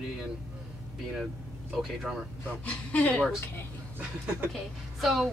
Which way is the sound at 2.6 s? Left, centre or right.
Left.